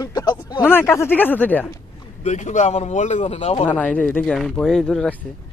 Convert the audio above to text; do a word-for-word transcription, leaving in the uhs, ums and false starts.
না না, কাছে ঠিক আছে তো এটা। দেখেন ভাই, আমার মোবাইলটা জানে না। না না, এটা এটা কি আমি বইয়ে দূরে রাখছি।